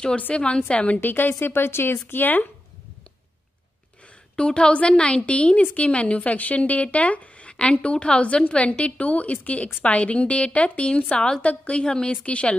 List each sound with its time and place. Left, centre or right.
0.3 s a woman's voice: left
1.0 s speech: left
4.4 s a woman's voice: left
11.8 s a woman's voice: left